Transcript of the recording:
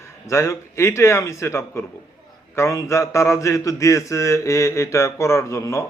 যাই হোক, এইটাই আমি সেট আপ করব, কারণ তারা যেহেতু দিয়েছে এটা করার জন্য।